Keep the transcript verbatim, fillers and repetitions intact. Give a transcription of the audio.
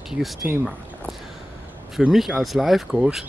Wichtiges Thema. Für mich als Life Coach.